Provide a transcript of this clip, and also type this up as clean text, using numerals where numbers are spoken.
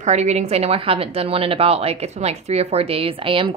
Party readings. I know I haven't done one in about like, it's been like 3 or 4 days. I am